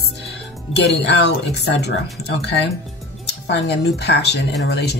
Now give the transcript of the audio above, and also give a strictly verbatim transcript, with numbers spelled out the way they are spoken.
getting out, et cetera. Okay? Finding a new passion in a relationship.